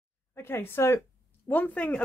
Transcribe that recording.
Okay, so one thing